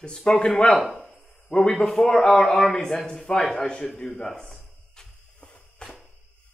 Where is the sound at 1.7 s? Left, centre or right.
Centre.